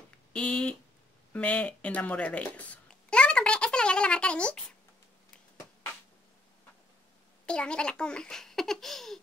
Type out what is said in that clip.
Y me enamoré de ellos. Luego me compré este labial de la marca de NYX. Tiro a mi Rilakkuma.